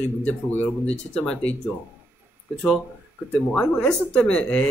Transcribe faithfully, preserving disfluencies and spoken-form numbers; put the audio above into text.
문제 풀고 여러분들이 채점할 때 있죠. 그쵸? 그때 뭐 아이고 S 때문에.